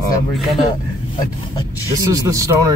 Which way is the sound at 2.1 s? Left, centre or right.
Centre.